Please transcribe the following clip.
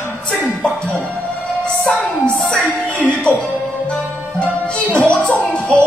征北途，生死如共，焉可中土？